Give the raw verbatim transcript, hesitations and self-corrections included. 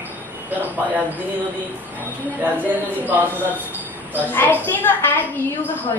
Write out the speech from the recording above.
কেন একদিনই যদি একদিনে যদি পাঁচ হাজার একদিন এক ইউগ হয়।